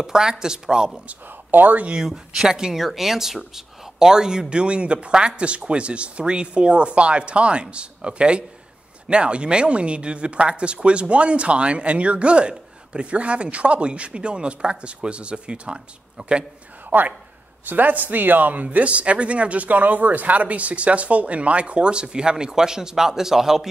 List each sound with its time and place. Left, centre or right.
0.0 s speech: centre
1.5 s speech: right
2.0 s speech: centre
16.9 s speech: right; by 23.7 s centre